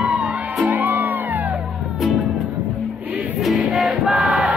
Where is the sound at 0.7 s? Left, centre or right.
Right.